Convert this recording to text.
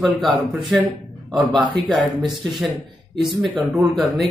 Corporation और बाकी का एडमिनिस्ट्रेशन इसमें कंट्रोल करने।